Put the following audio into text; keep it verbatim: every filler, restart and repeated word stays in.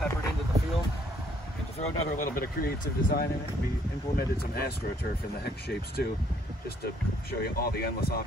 Peppered into the field. And to throw another little bit of creative design in it, we implemented some AstroTurf in the hex shapes too, just to show you all the endless options.